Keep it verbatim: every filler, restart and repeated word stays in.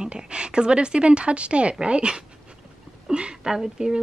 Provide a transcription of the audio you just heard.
Because what if Soobin touched it, right? That would be really